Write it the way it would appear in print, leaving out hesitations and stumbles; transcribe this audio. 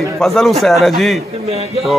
फजल हुसैन है जी। तो।